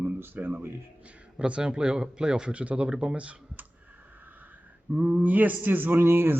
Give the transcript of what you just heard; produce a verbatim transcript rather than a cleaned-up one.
Industria na wyjeździe. Wracają play- play-offy. Czy to dobry pomysł? Jest zwolenni-